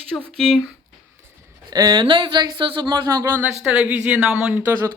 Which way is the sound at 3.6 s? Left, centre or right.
Centre.